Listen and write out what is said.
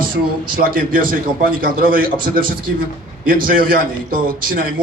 Szlakiem pierwszej kompanii kadrowej, a przede wszystkim Jędrzejowianie i to ci najmłodsi.